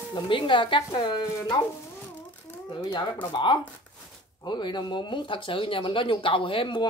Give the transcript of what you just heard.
Làm miếng cắt nấu. Rồi bây giờ bắt đầu bỏ. Quý vị nào muốn thật sự nhà mình có nhu cầu thì em mua.